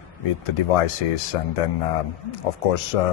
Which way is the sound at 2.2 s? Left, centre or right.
Left.